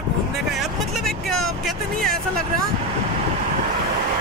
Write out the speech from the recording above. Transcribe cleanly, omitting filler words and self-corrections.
घूमने का यार, मतलब एक कहते नहीं है, ऐसा लग रहा।